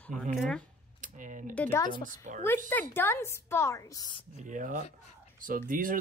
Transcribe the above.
And the Dunsparce. With the Dunsparce. Yeah. So these are